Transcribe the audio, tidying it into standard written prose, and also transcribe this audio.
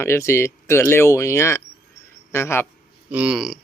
FC เกิดเร็วอย่างเงี้ย นะครับ